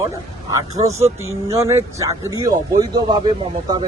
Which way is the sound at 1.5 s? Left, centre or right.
Centre.